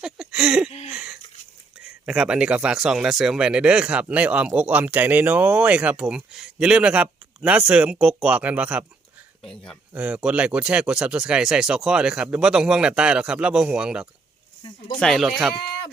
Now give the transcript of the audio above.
นะครับ อันนี้ก็ฝากส่องนะเสริมไว้ในเด้อครับ ในอ้อมอกอ้อมใจน้อยๆครับผมอย่าลืมนะครับน้าเสริมกกอกกันบ่ครับ แม่นครับ เออกดไลค์กดแชร์กด Subscribe ใส่ซอกข้อเลยครับเดี๋ยวบ่ต้องห่วงหน้าตายหรอกครับเราบ่ห่วงดอก ใส่รถครับ